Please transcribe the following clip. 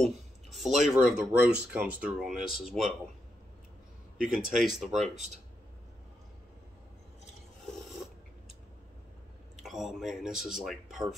Flavor of the roast comes through on this as well. You can taste the roast. Oh man, this is like perfect.